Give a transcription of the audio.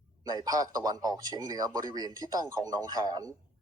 ในภาคตะวันออกเฉียงเหนือบริเวณที่ตั้งของหนองหาน